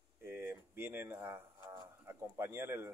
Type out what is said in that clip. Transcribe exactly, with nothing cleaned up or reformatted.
Eh, vienen a, a acompañar el